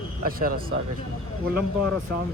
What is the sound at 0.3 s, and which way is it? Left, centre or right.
Speech, right.